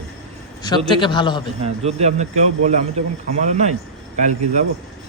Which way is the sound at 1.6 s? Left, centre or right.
Centre.